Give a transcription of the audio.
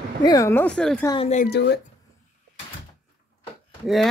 You know, most of the time they do it. Yeah.